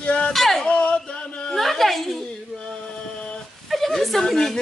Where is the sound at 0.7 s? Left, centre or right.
Left.